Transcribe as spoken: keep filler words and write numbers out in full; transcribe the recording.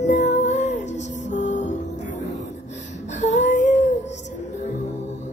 Now I just fall down. I used to know.